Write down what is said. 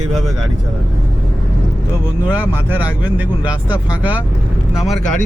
এইভাবে গাড়ি চালালে। তো বন্ধুরা মাথায় রাখবেন, দেখুন রাস্তা ফাঁকা, আমার গাড়ি।